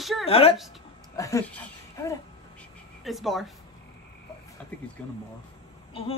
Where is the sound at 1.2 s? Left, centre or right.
Centre.